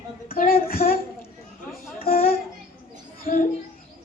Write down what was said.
खडखर.